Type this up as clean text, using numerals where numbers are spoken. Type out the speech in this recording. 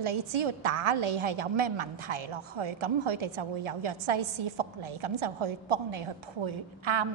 你只要打你係有咩問題落去，咁佢哋就會有藥劑師覆你，咁就去幫你去配啱。